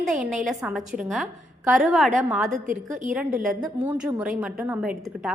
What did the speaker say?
இந்த எண்ணெயில் சமைச்சிருங்க. கருவாடை மாதத்திற்கு 2லேருந்து 3 முறை மட்டும் நம்ம எடுத்துக்கிட்டா.